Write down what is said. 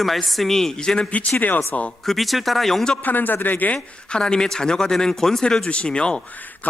말씀이 이제는 빛이 되어서 그 빛을 따라 영접하는 자들에게 하나님의 자녀가 되는 권세를 주시며.